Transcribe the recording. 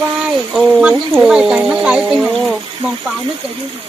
ไว้ โอ้ มันยังสิไว้ใจมันไหลไปหม่อง หม่องฝายมันจะอยู่หั่น